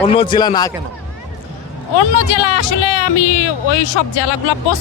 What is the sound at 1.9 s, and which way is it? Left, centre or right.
Speech, left.